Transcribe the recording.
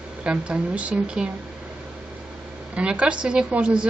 Прям тонюсенькие. Мне кажется, из них можно сделать.